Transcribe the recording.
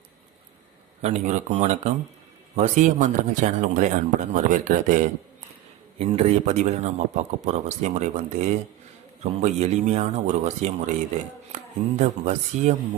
அனைவருக்கும் வணக்கம். வசிய மந்திரங்கள் சேனல் உங்களை அன்புடன் வரவேற்கிறது. இன்றைய பதிவில் நம்ம பார்க்க போகிற வசிய முறை ரொம்ப எளிமையான ஒரு வசிய முறை இது. இந்த வசிய